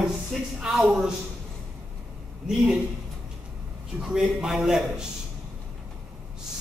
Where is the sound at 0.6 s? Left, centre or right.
Centre.